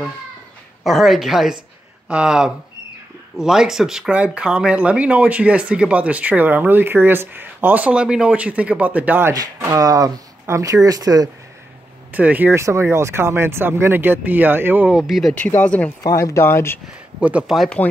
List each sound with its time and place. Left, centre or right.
0.8 s a woman's voice: centre; by 9.3 s right
9.7 s speech: right
12.1 s speech: centre
12.5 s speech: right
14.9 s a woman's voice: centre
15.6 s speech: centre
16.0 s speech: left
16.4 s speech: left
17.2 s speech: centre